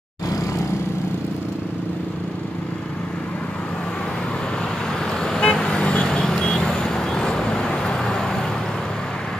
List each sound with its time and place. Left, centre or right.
5.2 s vehicle: centre